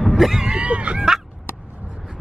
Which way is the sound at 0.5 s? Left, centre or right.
Right.